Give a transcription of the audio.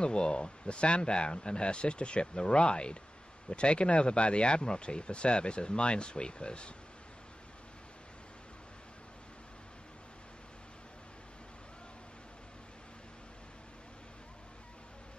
The war, the Sandown and her sister ship, the Ryde, were taken over by the Admiralty for service as minesweepers.